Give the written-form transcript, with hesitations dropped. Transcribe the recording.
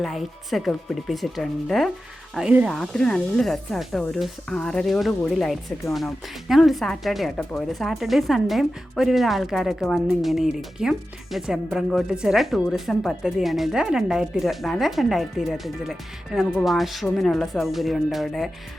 ലൈറ്റ്സൊക്കെ പിടിപ്പിച്ചിട്ടുണ്ട്. ഇത് രാത്രി നല്ല രസമാട്ടോ. ഒരു 6:30 കൂടി ലൈറ്റ്സൊക്കെ ഓണാവും. ഞങ്ങളൊരു സാറ്റർഡേ ആട്ടോ പോയത്. സാറ്റർഡേ സൺഡേയും ഒരുവിധ ആൾക്കാരൊക്കെ വന്നിങ്ങനെ ഇരിക്കും. ഇത് ചെമ്പ്രങ്കോട്ടുചിറ ടൂറിസം പദ്ധതിയാണിത്. 2024 2025. നമുക്ക് വാഷ്റൂമിനുള്ള സൗകര്യമുണ്ട് അവിടെ.